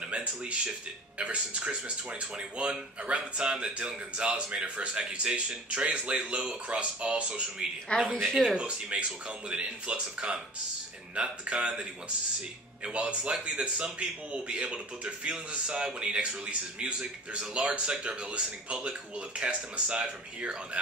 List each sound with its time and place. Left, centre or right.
0.1 s speech: right
7.9 s speech: left
8.5 s speech: right